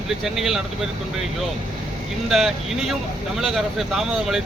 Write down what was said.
இன்று சென்னையில் நடத்தி கொண்டிருக்கிறோம். இந்த இனியும் தமிழக அரசு தாமதம்.